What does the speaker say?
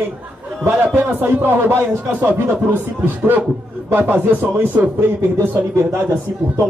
Vale a pena sair pra roubar e arriscar sua vida por um simples troco? Vai fazer sua mãe sofrer e perder sua liberdade assim por tão